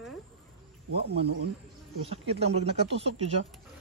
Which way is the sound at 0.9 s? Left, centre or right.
Right.